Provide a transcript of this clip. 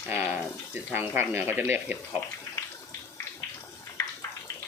ทางภาคเหนือเขาจะเรียกเห็ดถอบ